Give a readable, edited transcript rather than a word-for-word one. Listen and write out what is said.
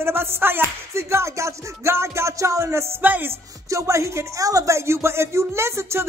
See, God got y'all in a space to where he can elevate you. But if you listen to